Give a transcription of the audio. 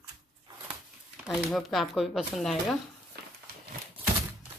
I hope कि आपको भी पसंद आएगा।